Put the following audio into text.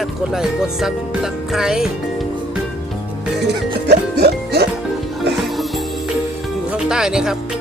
กดไลค์กด subscribe อยู่ข้างใต้เนี่ยครับ